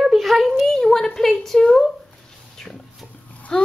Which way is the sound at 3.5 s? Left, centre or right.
Centre.